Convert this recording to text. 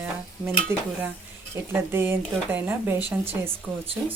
మెంతి కూర ఇట్లా దేనితోటైనా బేషన్ చేసుకోవచ్చు.